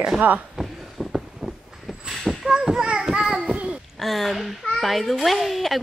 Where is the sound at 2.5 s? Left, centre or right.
Centre.